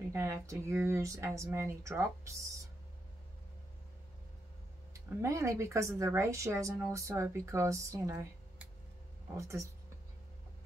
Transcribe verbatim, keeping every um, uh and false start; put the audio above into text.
You don't have to use as many drops. Mainly because of the ratios and also because, you know, of the